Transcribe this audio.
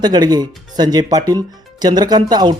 Gadge, Sanjay Patil, Chandrakant.